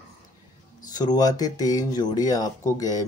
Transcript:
शुरुआती 3 जोड़ी आपको गेम।